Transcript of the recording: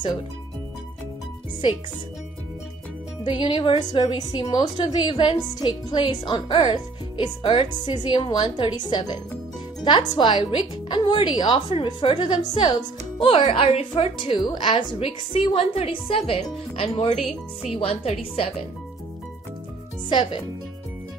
6. The universe where we see most of the events take place on Earth is Earth Cesium 137. That's why Rick and Morty often refer to themselves or are referred to as Rick C-137 and Morty C-137. 7.